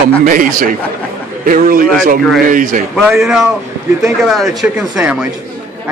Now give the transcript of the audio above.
Amazing. It really is amazing. Well, you know, you think about a chicken sandwich.